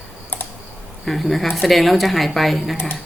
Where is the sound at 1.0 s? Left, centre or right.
Centre.